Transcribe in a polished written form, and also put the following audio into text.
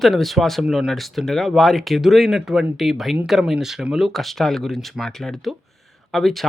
తన విశ్వాసంలో నడుస్తుండగా వారికి ఎదురైనటువంటి భయంకరమైన శ్రమలు, కష్టాల గురించి మాట్లాడుతూ అవి